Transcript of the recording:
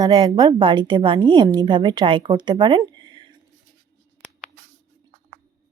আপনারা একবার বাড়িতে বানিয়ে এমনিভাবে ট্রাই করতে পারেন।